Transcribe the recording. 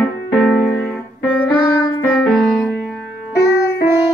Rudolph the red-nosed.